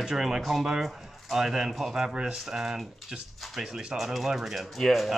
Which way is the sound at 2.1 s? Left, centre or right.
Centre.